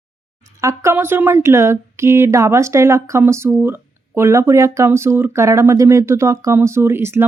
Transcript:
अख्खा मसूर म्हटलं की ढाबा स्टाईल अख्खा मसूर, कोल्हापुरी अख्खा मसूर, कराडामध्ये मिळतो तो अख्खा मसूर, इस्लाम.